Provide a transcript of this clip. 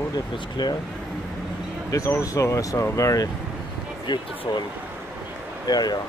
If it's clear. This also is a very beautiful area.